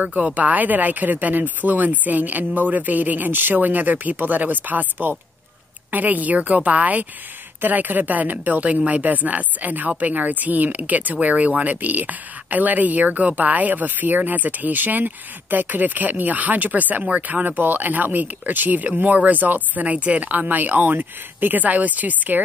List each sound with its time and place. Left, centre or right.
0.0 s speech: right
5.9 s speech: right